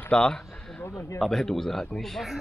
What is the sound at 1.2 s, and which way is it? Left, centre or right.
Speech, centre.